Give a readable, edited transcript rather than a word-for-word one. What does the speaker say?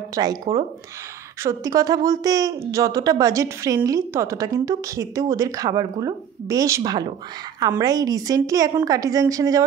Try করো। সত্যি কথা বলতে যতটা বাজেট ফ্রেন্ডলি ততটা কিন্তু খেতেও ওদের খাবারগুলো বেশ ভালো। আমরা এই রিসেন্টলি এখন কাটি জাংশনে যাওয়ার।